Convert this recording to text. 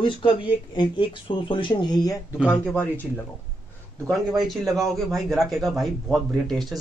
इसका भी एक सॉल्यूशन यही है, दुकान के बाहर ये चीज लगाओ। दुकान के बाहर ये चीज लगाओगे भाई, ग्राहक कहेगा भाई बहुत बढ़िया टेस्ट है।